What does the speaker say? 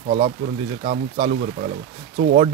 Follow up करून तेजेर काम चालू करपाक लागून. सो हो.